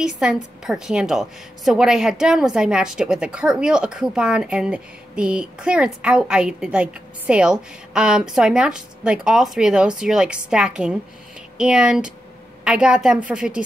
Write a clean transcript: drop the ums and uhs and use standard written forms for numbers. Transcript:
Cents per candle. So what I had done was I matched it with a cartwheel, a coupon, and the clearance out sale. So I matched like all three of those. So you're like stacking, and I got them for 50